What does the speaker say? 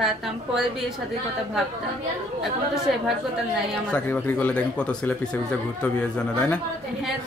দাঁড়াতাম, পরে বিয়ে শাদীর কথা ভাবতাম। এখন তো সেই ভাগ্যতা নাই আমার। চাকরি বাকরি করলে দেখেন কত ছেলে পিছে পিছে ঘুরতো বিয়ের জন্য, তাই না? হ্যাঁ।